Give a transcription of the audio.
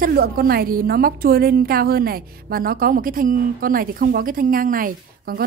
Chất lượng con này thì nó móc chuôi lên cao hơn này, và nó có một cái thanh, con này thì không có cái thanh ngang này, còn con.